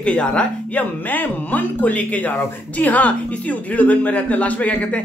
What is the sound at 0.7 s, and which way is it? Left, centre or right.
Speech, left.